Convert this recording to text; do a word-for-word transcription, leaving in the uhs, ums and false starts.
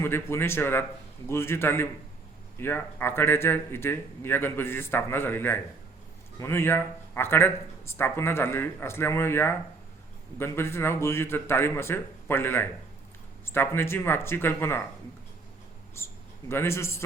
मध्ये पुणे शहरात गुरुजी तालीम या आखाड्याच्या इथे या गणपतीची स्थापना झालेली आहे. म्हणून या आखाड्यात स्थापना झालेली असल्यामुळे या गणपतीचे नाव गुरुजी तालीम असे पडलेलं आहे. स्थापनेची मागची कल्पना गणेशोत्सव.